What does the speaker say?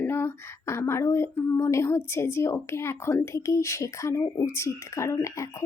আমারও মনে হচ্ছে যে ওকে এখন থেকেই শেখানো উচিত, কারণ এখন।